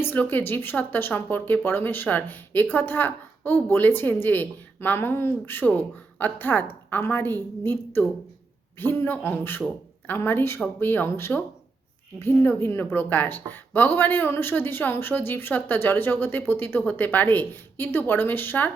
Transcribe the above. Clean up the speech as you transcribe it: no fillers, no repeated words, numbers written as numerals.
শ্লোকে জীবসত্তা সম্পর্কে পরমেশ্বর একথাও বলেছেন যে মামাংশ অর্থাৎ আমারই নিত্য ভিন্ন অংশ, আমারই সবই অংশ ভিন্ন ভিন্ন প্রকাশ। ভগবানের অনুসদৃশ অংশ জীবসত্তা জড়জগতে পতিত হতে পারে, কিন্তু পরমেশ্বর।